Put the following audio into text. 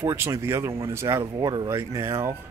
Fortunately, the other one is out of order right now.